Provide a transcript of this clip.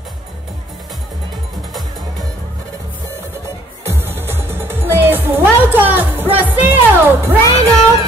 Please welcome Brazil, Breno.